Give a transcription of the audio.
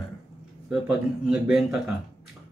Pero pag nagbenta ka,